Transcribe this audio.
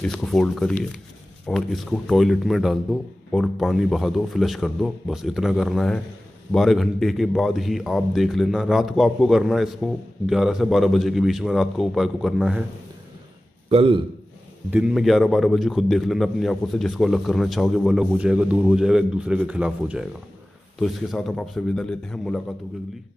इसको फोल्ड करिए और इसको टॉयलेट में डाल दो और पानी बहा दो, फ्लश कर दो, बस इतना करना है। 12 घंटे के बाद ही आप देख लेना। रात को आपको करना है इसको, 11 से 12 बजे के बीच में रात को उपाय को करना है। कल दिन में 11-12 बजे खुद देख लेना अपनी आंखों से, जिसको अलग करना चाहोगे वो अलग हो जाएगा, दूर हो जाएगा, एक दूसरे के खिलाफ हो जाएगा। तो इसके साथ हम आपसे विदा लेते हैं, मुलाकात होगी अगली।